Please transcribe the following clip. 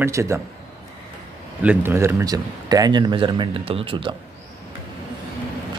చేద్దాం, length measurement చేద్దాం, tangent measurement ఎంత ఉందో చూద్దాం.